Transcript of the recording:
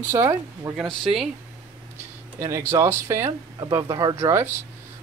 Inside, we're going to see an exhaust fan above the hard drives.